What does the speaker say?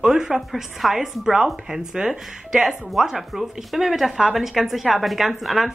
Ultra Precise Brow Pencil. Der ist waterproof. Ich bin mir mit der Farbe nicht ganz sicher, aber die ganzen anderen